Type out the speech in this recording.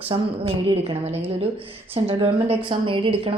Exam നേടിയെടുക്കണം, അല്ലെങ്കിൽ ഒരു central government exam നേടിയെടുക്കണം.